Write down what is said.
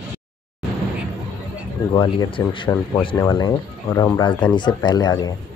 Gwalior junction पहुंचने वाले हैं और हम राजधानी से पहले आ गए हैं।